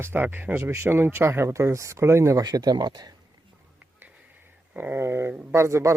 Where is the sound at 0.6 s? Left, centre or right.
Right.